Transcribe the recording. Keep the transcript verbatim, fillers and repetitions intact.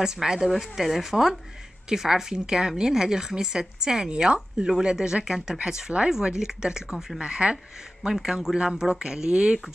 مع دابا في التليفون. كيف عارفين كاملين، هذه الخميسه الثانية، الأولى déjà كانت ربحت في live، وهذه اللي كنت درت لكم في المحل. المهم كنقول لها مبروك عليك.